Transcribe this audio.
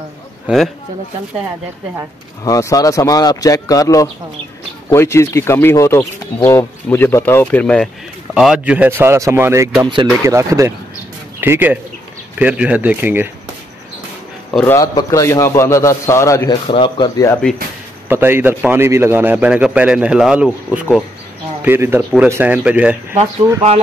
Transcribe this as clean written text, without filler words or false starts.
हैं? चलो चलते हैं, देखते हैं। हाँ, सारा सामान आप चेक कर लो, कोई चीज़ की कमी हो तो वो मुझे बताओ, फिर मैं आज जो है सारा सामान एकदम से लेके रख दें, ठीक है? फिर जो है देखेंगे। और रात बकरा यहाँ बांधा था, सारा जो है ख़राब कर दिया। अभी पता है इधर पानी भी लगाना है, मैंने कहा पहले नहला लूँ उसको, फिर इधर पूरे सहन पे जो है बस तू।